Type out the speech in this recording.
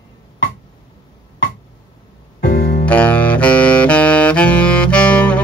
(no speech)